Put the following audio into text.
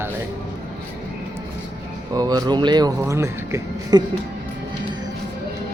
ஒவ்வொரு ரூம்லேயும் ஒவ்வொன்று இருக்குது.